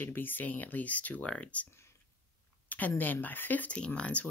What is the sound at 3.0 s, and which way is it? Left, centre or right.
Speech, left.